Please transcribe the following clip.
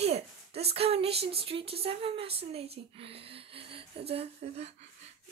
Here, this Coronation Street is ever fascinating.